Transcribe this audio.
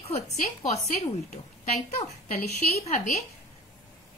হচ্ছে কসের উল্টো, তাই তো? তাহলে সেইভাবে।